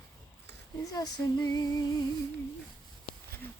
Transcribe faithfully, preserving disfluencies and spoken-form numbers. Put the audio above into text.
Засни.